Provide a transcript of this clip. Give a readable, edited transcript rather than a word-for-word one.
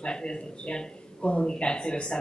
Megnézni, és ilyen kommunikációs.